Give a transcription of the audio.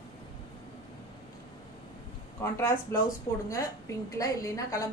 Contrast blouse போடுங்க பிங்க்கில், இல்லைன்னா.